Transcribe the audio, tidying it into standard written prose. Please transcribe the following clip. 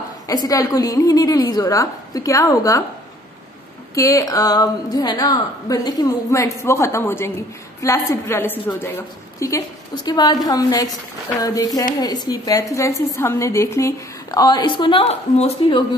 Acetylcholine ही नहीं release हो रहा, तो क्या होगा कि जो है ना बंदे की मूवमेंट्स वो खत्म हो जाएंगी, फ्लैसिड पैरालिसिस हो जाएगा, ठीक है। उसके बाद हम नेक्स्ट देख रहे हैं इसकी पैथोजेनेसिस हमने देख ली, और इसको ना मोस्टली लोग।